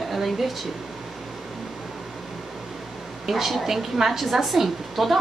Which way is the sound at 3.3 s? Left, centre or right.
Centre.